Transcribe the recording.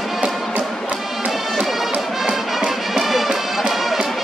(no speech)